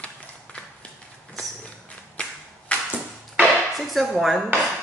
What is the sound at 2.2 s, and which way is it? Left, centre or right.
Clapping, left.